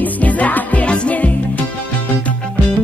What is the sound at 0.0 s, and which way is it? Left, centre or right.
Music, left.